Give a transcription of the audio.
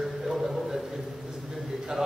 I hope that didn't get cut off.